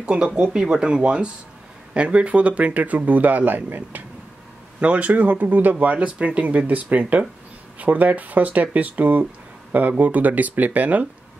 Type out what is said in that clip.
Click on the copy button once and wait for the printer to do the alignment. Now I'll show you how to do the wireless printing with this printer. For that, first step is to go to the display panel.